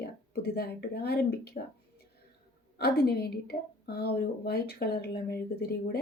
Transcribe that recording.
പുതിയതായിട്ടൊരു ആരംഭിക്കുക. അതിന് വേണ്ടിയിട്ട് ആ ഒരു വൈറ്റ് കളറുള്ള മെഴുകുതിരി കൂടെ.